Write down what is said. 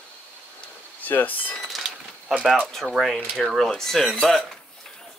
Just about to rain here really soon, but